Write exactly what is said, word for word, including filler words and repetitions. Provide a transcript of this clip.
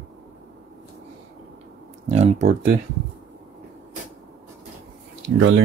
Yan, forty. Galing.